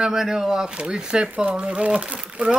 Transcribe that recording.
Na mene ovako i cepa ono.